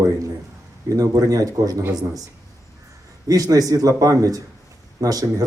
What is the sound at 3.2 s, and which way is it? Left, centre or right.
Speech, right.